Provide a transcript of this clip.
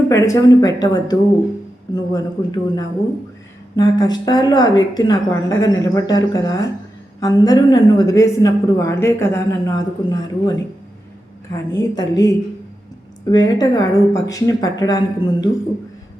పెడచెవిని పెట్టవద్దు. నువ్వు అనుకుంటూ ఉన్నావు, నా కష్టాల్లో ఆ వ్యక్తి నాకు అండగా నిలబడ్డారు కదా, అందరూ నన్ను వదిలేసినప్పుడు వాళ్ళే కదా నన్ను ఆదుకున్నారు అని. కానీ తల్లి, వేటగాడు పక్షిని పట్టడానికి ముందు